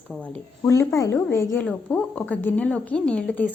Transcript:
ఉల్లిపాయలు వేగేలోపు ఒక గిన్నెలోకి నీళ్లు.